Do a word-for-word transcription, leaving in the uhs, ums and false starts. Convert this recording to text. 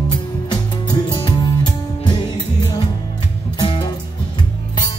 With radio.